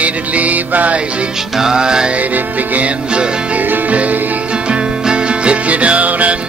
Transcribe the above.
Levi's each night it begins a new day. If you don't.